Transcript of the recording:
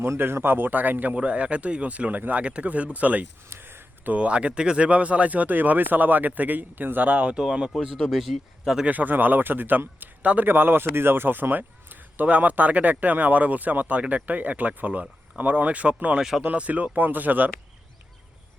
Monetization পাবো, টাকা income করবো, একাই তো এরকম ছিল না। কিন্তু আগের থেকে ফেসবুক চালাই, তো আগের থেকে যেভাবে চালাইছি হয়তো এভাবেই চালাবো আগের থেকেই। কিন্তু যারা হয়তো আমার পরিচিত বেশি, তাদেরকে সবসময় ভালোবাসা দিতাম, তাদেরকে ভালোবাসা দিয়ে যাবো সবসময়। তবে আমার টার্গেট একটাই, আমি আবারও বলছি, আমার টার্গেট একটাই, 1 লাখ ফলোয়ার। আমার অনেক স্বপ্ন, অনেক সাধনা ছিল 50,000।